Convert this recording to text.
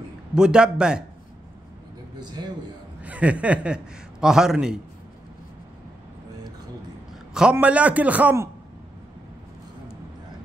بودبه. دبه زهيوي. قهرني. ضيق خلقي. خم الأكل خم.